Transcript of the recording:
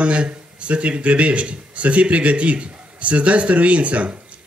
Să te grăbești, să fii pregătit, să-ți dai stăruința.